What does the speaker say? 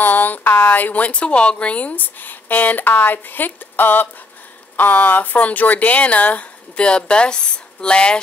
I went to Walgreens and I picked up from Jordana the best lash.